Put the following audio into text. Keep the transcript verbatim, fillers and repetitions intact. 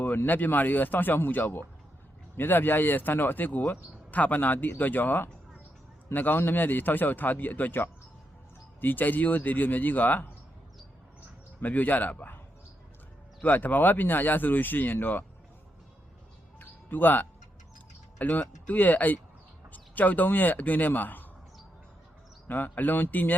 နတ်ဗြဟ္မာတွေရဲ့စောင့်ရှောက်မှုကြောင့်ပေါ့။မြတ်စွာဘုရားရဲ့ဆံတော်အစ်စ်ကိုဌာပနာသည့်အတွက်ကြောင့်နတ်ကောင်းနတ်မြတ်တွေစောင့်ရှောက်ထားသည့်အတွက်ကြောင့်ဒီကျိုက်ထီးရိုးစေတီတော်မြတ်ကြီးကမပြိုကျတာပါ။သူကသဘာဝပညာအရဆိုလို့ရှိရင်တော့သူကအလွန်သူ့ရဲ့အဲ့ကျောက်တုံးရဲ့အတွင်းထဲမှာနော်အလွန်တည်မြဲ။